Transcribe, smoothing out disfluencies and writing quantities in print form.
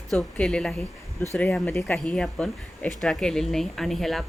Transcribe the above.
चौक केलेला आहे. दुसरं ह्यामध्ये काहीही आपण एक्स्ट्रा केलेलं नाही आणि ह्याला.